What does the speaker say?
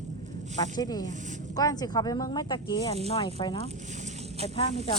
บัดทีนี้ก่อนสิเข้าไปเมืองไมตาเกอันน้อยข่อยเนาะ ไปพาแม่เจ้า